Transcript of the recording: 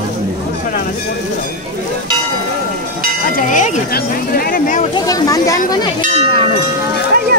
अच्छा, एक ही। अरे मैं उठे के मान जान को ना।